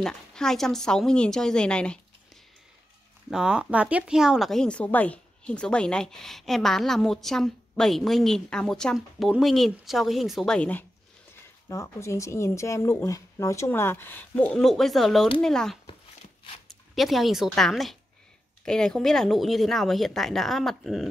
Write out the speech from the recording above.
260.000 cho cái dề này này. Đó, và tiếp theo là cái hình số 7. Hình số 7 này em bán là 170.000, à 140.000 cho cái hình số 7 này. Đó, cô chú anh chị nhìn cho em nụ này. Nói chung là nụ bây giờ lớn nên là. Tiếp theo hình số 8 này. Cây này không biết là nụ như thế nào mà hiện tại đã mặt.